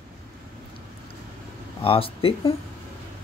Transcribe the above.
आस्तिक।